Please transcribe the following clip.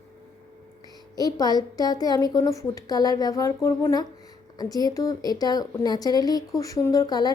এই পাল্পটাতে আমি কোনো ফুড কালার ব্যবহার করব না, যেহেতু এটা ন্যাচারালি খুব সুন্দর কালার।